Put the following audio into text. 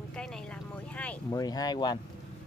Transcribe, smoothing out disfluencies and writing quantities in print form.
Cây này là 12. 12 hoành.